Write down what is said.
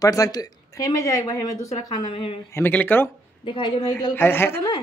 पढ़ सकते। हेमे जाएगा, हेमे दूसरा खाना में हेमे। हेमे क्लिक करो। दिखाई जो नहीं ललका है ना।